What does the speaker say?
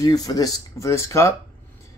Review for this cup.